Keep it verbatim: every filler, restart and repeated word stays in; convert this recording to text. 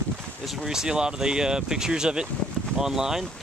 This is where you see a lot of the uh, pictures of it online.